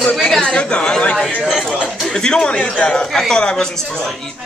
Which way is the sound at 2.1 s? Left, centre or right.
Centre.